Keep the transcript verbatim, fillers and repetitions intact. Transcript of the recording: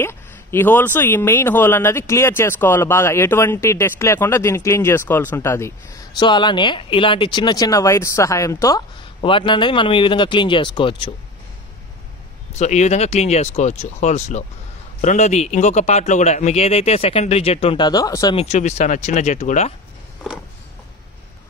ఈ హోల్స్, ఈ main whole అన్నది క్లియర్ చేసుకోవాలి బాగా, ఎటువంటి డస్ట్ లేకుండా దీన్ని క్లీన్ చేసుకోవాల్సి ఉంటుంది. సో అలానే ఇలాంటి చిన్న చిన్న వైర్స్ సహాయంతో వాటిని అనేది మనం ఈ విధంగా క్లీన్ చేసుకోవచ్చు. సో ఈ విధంగా క్లీన్ చేసుకోవచ్చు హోల్స్లో. రెండోది ఇంకొక పార్ట్లో కూడా మీకు ఏదైతే సెకండరీ జెట్ ఉంటుందో సో మీకు చూపిస్తాను చిన్న జెట్ కూడా.